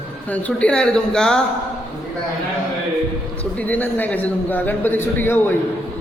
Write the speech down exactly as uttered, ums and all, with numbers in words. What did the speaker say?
सुट्टी नाही रे तुमका? सुट्टी देणार नाही कशी तुमका? गणपती सुट्टी घेऊ होई.